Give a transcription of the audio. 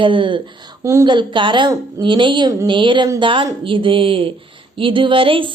உங்கள் கரம் இணையும் நேரம்தான் இது. இதுவரை.